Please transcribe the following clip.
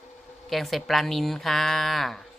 แกงใส่ปลานิลค่ะ